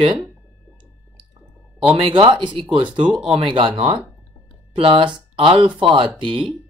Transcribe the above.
Omega is equals to omega naught plus alpha t.